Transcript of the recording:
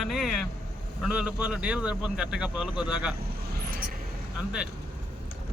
కానీ 2000 రూపాయలు డీజిల్ సరిపోతుంది కరెక్ట్గా పొదలకూరు దాకా, అంతే.